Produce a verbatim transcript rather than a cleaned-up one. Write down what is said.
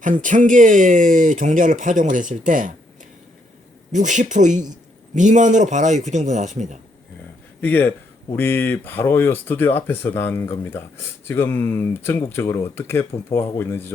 한 천 개의 종자를 파종을 했을 때 육십 퍼센트 미만으로 발아이 그 정도 났습니다. 이게 우리 바로 이 스튜디오 앞에서 난 겁니다. 지금 전국적으로 어떻게 분포하고 있는지.